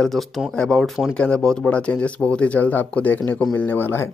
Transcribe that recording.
दोस्तों about phone के अंदर बहुत बड़ा चेंजेस बहुत ही जल्द आपको देखने को मिलने वाला है।